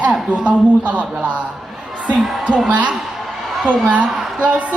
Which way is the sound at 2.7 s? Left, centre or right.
Right.